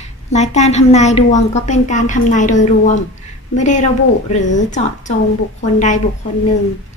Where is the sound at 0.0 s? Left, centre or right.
Centre.